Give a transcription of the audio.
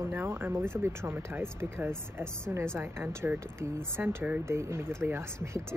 Now I'm a little bit traumatized because as soon as I entered the center, they immediately asked me to